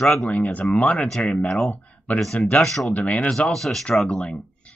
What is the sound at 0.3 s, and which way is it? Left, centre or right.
Speech, left.